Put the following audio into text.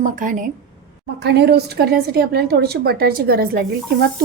मखाणे. मखाणे roast करण्यासाठी आपल्याला थोडीशी बटरची गरज लागेल किंवा.